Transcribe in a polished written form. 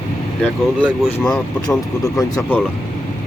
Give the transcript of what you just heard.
Jaką odległość ma od początku do końca pola.